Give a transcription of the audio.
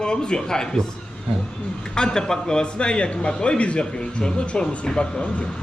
Baklavamız yok. Hayır. Yok. Antep baklavasına en yakın baklavayı biz yapıyoruz Çorum'da. Çorum usulü baklavamız yok.